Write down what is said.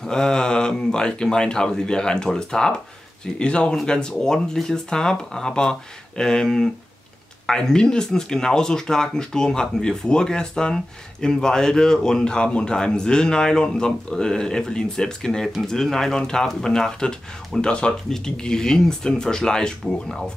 Weil ich gemeint habe, sie wäre ein tolles Tarp. Sie ist auch ein ganz ordentliches Tarp, aber einen mindestens genauso starken Sturm hatten wir vorgestern im Walde und haben unter einem Silnylon, unserem Evelyns selbstgenähten Silnylon-Tarp übernachtet und das hat nicht die geringsten Verschleißspuren